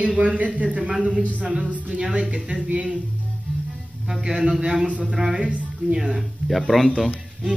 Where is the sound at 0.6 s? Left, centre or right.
Right.